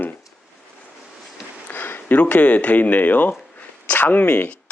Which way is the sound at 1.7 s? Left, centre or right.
Left.